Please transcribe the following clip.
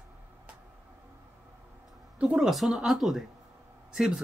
ところがその後で生物